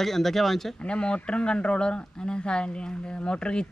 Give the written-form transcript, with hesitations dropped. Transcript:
എന്തൊക്കെയാ വാങ്ങിച്ചത്? എന്റെ മോട്ടറും കൺട്രോളറും അങ്ങനെ സാധനം, മോട്ടർ.